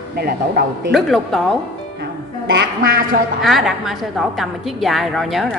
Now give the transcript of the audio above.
Đây là tổ đầu tiên. Đức Lục Tổ. Không, Đạt Ma Sơ Tổ. À, Đạt Ma Sơ Tổ cầm một chiếc dài rồi, nhớ rồi.